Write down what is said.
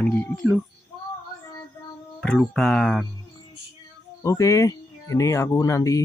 Iki lho. Berlubang. Oke, ini aku nanti.